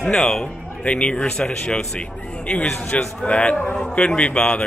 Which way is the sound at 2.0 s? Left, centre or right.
Left.